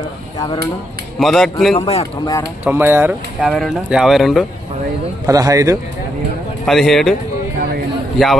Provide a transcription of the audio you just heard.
52. మొదటి నుంచి 96 96 96 52 52 15 15 17 17 50.